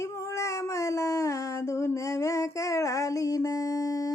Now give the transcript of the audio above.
मुळ मला दुनव्या कळाली न.